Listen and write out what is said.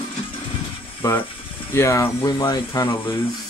But yeah, we might kind of lose.